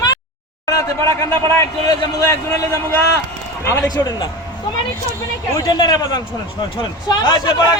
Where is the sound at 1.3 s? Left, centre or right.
Left.